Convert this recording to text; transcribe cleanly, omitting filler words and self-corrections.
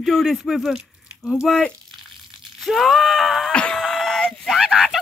Do this with a... All right.